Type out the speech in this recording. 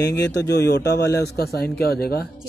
लेंगे तो जो योटा वाला है उसका साइन क्या हो जाएगा?